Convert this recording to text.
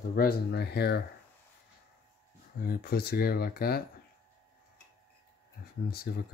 The resin right here. I put it together like that. Let me see if I